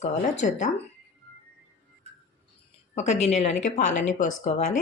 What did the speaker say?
చూద్దాం. ఒక గిన్నెలోనికి పాలన్నీ పోసుకోవాలి.